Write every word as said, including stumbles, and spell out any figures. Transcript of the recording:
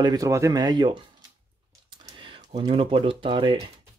Vi trovate meglio, ognuno può adottare.